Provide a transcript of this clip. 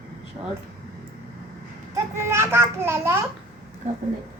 Short. तसं नाही कापलेलं आहे. कापले.